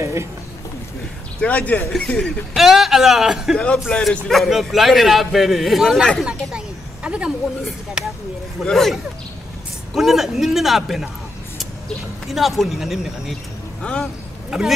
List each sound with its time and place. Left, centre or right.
0.0 s a sound: right
1.4 s speech: left
2.2 s a man's voice: centre
3.5 s speech: centre
4.3 s a man's voice: centre
6.2 s a sound: centre
8.0 s a man's voice: centre
8.6 s a man's voice: centre
12.3 s a man's voice: centre
13.9 s speech: centre
14.5 s a man's voice: centre